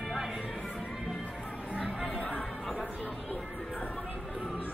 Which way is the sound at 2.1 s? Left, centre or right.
Left.